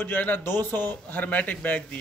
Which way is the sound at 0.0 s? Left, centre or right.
Left.